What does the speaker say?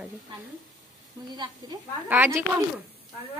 ଆଜି କଣ?